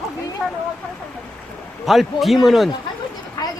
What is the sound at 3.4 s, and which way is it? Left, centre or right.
Vehicle, left.